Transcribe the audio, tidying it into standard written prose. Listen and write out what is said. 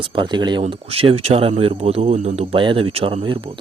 ಸ್ಪರ್ಧಿಗಳಿಗೆ ಒಂದು ಖುಷಿಯ ವಿಚಾರನೂ ಇರ್ಬೋದು, ಒಂದೊಂದು ಭಯದ ವಿಚಾರನೂ ಇರ್ಬೋದು.